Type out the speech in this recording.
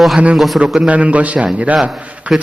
하는 것으로 끝나는 것이 아니라 그